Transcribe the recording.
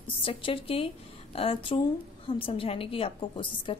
Structure के through हम समझाने की आपको कोशिश करते।